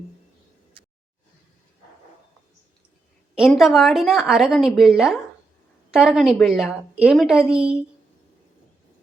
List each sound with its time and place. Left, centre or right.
3.3 s a woman's voice: centre